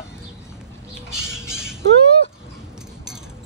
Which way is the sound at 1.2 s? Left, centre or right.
Centre.